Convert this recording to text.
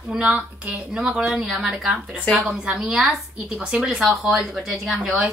Uno que no me acuerdo ni la marca, pero estaba con mis amigas y tipo siempre les hago haul, tipo, che, chicas, me llegó.